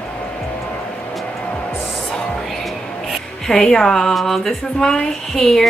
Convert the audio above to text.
So pretty. Hey y'all, this is my hair.